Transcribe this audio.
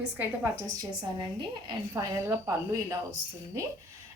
అయితే పర్చేస్ చేశానండి. అండ్ ఫైనల్గా పళ్ళు ఇలా వస్తుంది.